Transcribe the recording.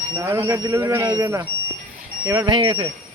না, ওরকম করে দিলে উঠবে না, উঠবে না। এবার ভেঙে গেছে।